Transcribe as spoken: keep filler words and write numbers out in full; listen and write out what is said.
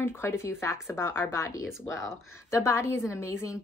Quite a few facts about our body as well. The body is an amazing